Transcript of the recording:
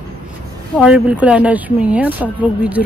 और ये बिल्कुल NH में ही है, तो आप लोग भी।